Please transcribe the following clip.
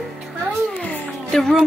The room.